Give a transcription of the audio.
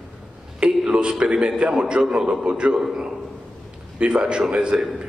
E lo sperimentiamo giorno dopo giorno. Vi faccio un esempio.